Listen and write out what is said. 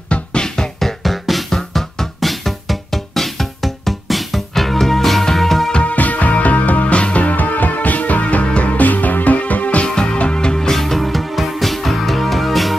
(no speech)